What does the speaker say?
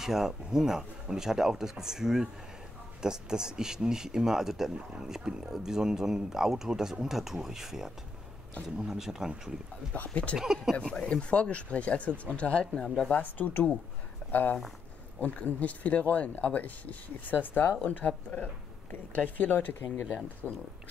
Hunger. Und ich hatte auch das Gefühl, dass ich nicht immer, also dann, ich bin wie so ein Auto, das untertourig fährt. Also ein unheimlicher Drang, Entschuldige. Ach bitte, im Vorgespräch, als wir uns unterhalten haben, da warst du du. Und nicht viele Rollen. Aber ich saß da und habe gleich vier Leute kennengelernt. So.